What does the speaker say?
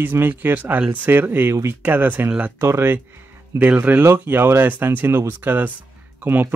Peacemakers al ser ubicadas en la torre del reloj y ahora están siendo buscadas como